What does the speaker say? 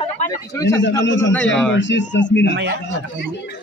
Iani ja·mano Changcheng versus Jasmina.